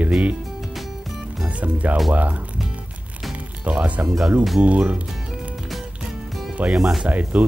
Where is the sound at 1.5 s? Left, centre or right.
Right.